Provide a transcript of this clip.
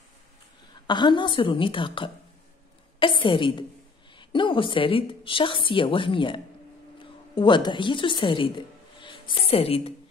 عناصر النطاق. السارد، نوع السارد شخصية وهمية. وضعية السارد. السارد.